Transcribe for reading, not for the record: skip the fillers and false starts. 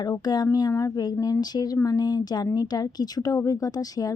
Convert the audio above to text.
আর ওকে আমি আমার প্রেগনেন্সির মানে জার্নিটার কিছুটা অভিজ্ঞতা শেয়ার।